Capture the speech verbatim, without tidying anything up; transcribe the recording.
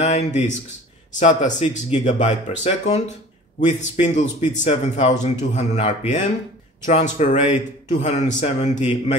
Nine discs, SATA six gigabytes per second, with spindle speed seven thousand two hundred R P M, transfer rate two hundred seventy.